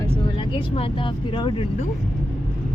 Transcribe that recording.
So luggage ಮಾತ ಪಿರೌಡುಂಡು.